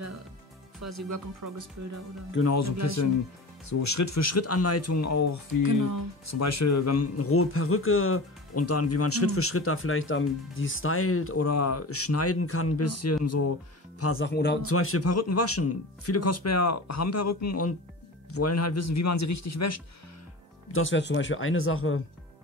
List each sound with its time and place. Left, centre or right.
0.8 s speech: right
2.3 s speech: left
5.6 s speech: right
6.2 s speech: left
20.7 s speech: left